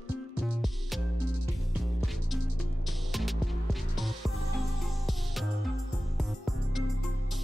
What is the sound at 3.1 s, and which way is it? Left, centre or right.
Music, centre.